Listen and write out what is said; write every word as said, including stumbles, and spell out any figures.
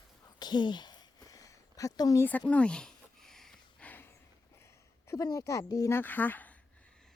โอเค พักตรงนี้สักหน่อย คือบรรยากาศดีนะคะ